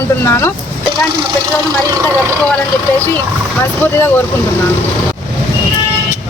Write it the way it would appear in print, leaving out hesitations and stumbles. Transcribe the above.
కోరుకుంటున్నాను. ఇలాంటి పెళ్లి రోజు మరి ఇంకా జరుపుకోవాలని చెప్పేసి మనస్ఫూర్తిగా కోరుకుంటున్నాను.